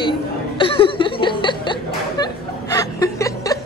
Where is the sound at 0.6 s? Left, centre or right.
Centre.